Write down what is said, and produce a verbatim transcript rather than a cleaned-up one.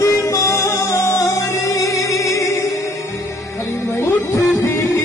मारी उठदी।